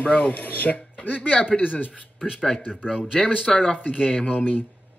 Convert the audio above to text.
Bro, we gotta put this in perspective, bro. Jameis started off the game, homie.